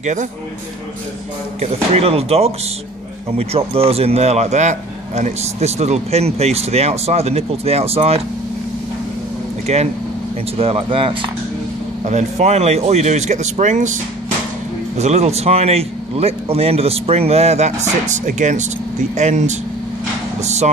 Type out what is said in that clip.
Together, get the three little dogs and we drop those in there like that, and it's this little pin piece to the outside, the nipple to the outside, again into there like that. And then finally all you do is get the springs. There's a little tiny lip on the end of the spring there that sits against the end of the side.